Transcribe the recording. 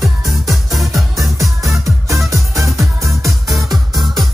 (no speech)